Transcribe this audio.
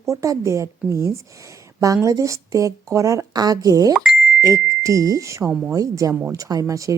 Quota that means Bangladesh ত্যাগ করার আগে একটি সময়, যেমন 6 মাসের।